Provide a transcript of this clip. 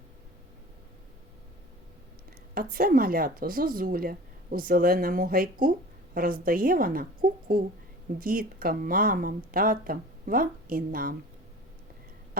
А це малято зозуля. У зеленому гайку роздає вона ку-ку діткам, мамам, татам, вам і нам.